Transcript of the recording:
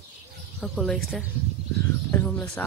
Acolo este. Îl vom lăsa.